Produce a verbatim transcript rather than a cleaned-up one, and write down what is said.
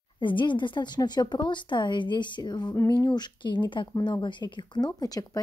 Здесь достаточно все просто, здесь в менюшке не так много всяких кнопочек,